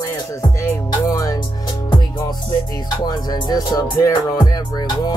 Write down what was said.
Since day one, we gon' spit these funds and disappear on everyone.